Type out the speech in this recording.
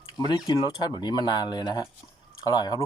ไม่ได้กินรสชาติแบบนี้มานานเลยนะฮะ อร่อยครับ